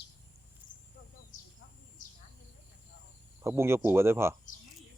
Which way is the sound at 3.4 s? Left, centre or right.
Centre.